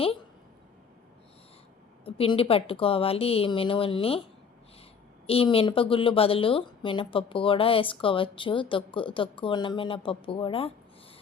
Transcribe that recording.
పిండి పట్టుకోవాలి ఈ మినుముల్ని. ఈ మినపగుళ్ళు బదులు మినపప్పు కూడా వేసుకోవచ్చు, తొక్కు ఉన్న మినపప్పు కూడా.